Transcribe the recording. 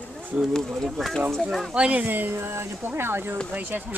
अहिले पोखरा हजुर गइसकेको छैन।